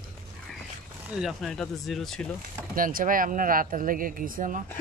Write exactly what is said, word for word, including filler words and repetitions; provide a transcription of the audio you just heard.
এই যে আপনার এটাতে জিরো ছিল। জানছে ভাই, আপনার রাতের লেগে গেছে না?